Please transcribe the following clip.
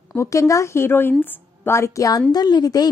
ముఖ్యంగా హీరోయిన్స్ వారికి అందం లేనిదే.